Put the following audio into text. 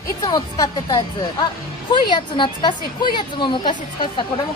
いつも使ってたやつ。あ、濃いやつ懐かしい。濃いやつも昔使ってた。これも。